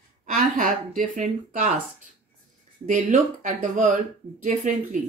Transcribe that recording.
and have different caste. They look at the world differently.